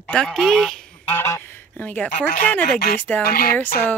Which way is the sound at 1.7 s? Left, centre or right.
Left.